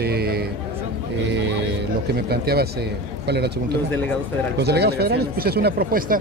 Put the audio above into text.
Lo que me planteabas, ¿cuál era el segundo? Los delegados federales. Los delegados federales, pues es una propuesta.